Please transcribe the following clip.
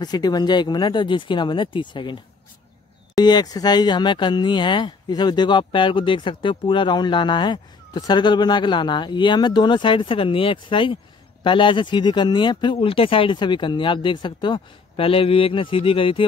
Capacity बन जाए 1 minute और जिसकी ना बने 30 सेकंड। तो ये एक्सरसाइज हमें करनी है। इसे देखो आप पैर को देख सकते हो, पूरा राउंड लाना है तो सर्कल बना के लाना है। ये हमें दोनों साइड से करनी है एक्सरसाइज। पहले ऐसे सीधी करनी है, फिर उल्टे साइड से भी करनी है। आप देख सकते हो पहले विवेक ने सीधी करी थी।